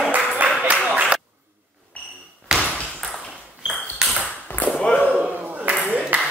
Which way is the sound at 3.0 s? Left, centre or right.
Centre.